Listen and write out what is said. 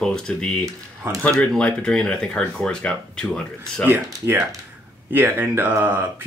Opposed to the 100 in Lipodrene, and I think Hardcore's got 200. So yeah, and